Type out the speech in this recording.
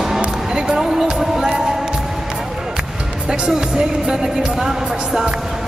En ik ben ongelooflijk blij dat ik zo gezegend ben dat ik hier vanavond mag staan.